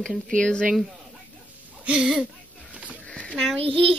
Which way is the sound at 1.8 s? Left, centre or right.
Right.